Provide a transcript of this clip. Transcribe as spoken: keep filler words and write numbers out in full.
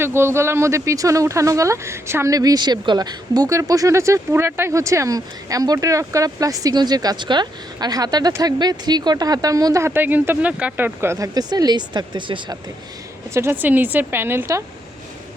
গোল গলার মধ্যে পিছনে উঠানো গলা, সামনে ভি শেপ গলা। বুকের পোর্শনটা হচ্ছে পুরাটাই হচ্ছে এমব্রয়ডারি ওয়ার্ক করা প্লাস সিকোয়েন্সের কাজ করা। আর হাতাটা থাকবে থ্রি কোয়ার্টার হাতার মধ্যে, হাতায় কিন্তু আপনার কাট আউট করা থাকতেছে, লেস থাকতেছে সাথে। এটা হচ্ছে নিচের প্যানেলটা।